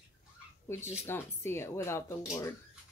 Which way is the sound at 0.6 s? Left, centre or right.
Centre.